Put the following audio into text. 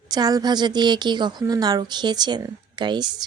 চাল ভাজা দিয়ে কি কখনো নাড়ু খেয়েছেন গাইস?